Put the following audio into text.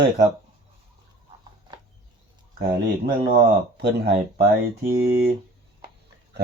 ยครับ ค่ะเลขเมืองนอกเพิ่นให้ไปที่